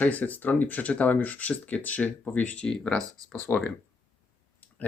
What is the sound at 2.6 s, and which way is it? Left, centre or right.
Speech, left.